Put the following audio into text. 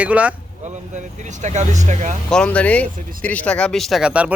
এগুলা কলমদানি 30 টাকা, 20 টাকা। কলমদানি 30 টাকা, 20 টাকা। তারপর।